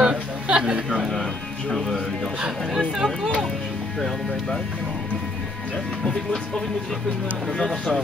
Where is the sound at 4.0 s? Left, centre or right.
Centre.